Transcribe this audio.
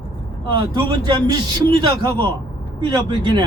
두 번째 믿습니다 하고 삐져삐기네.